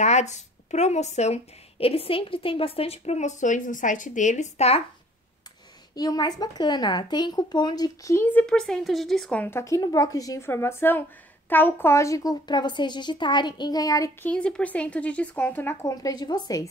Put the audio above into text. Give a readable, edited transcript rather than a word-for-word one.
Promoção. Eles sempre têm bastante promoções no site deles, tá? E o mais bacana, tem cupom de 15% de desconto. Aqui no box de informação tá o código pra vocês digitarem e ganharem 15% de desconto na compra de vocês.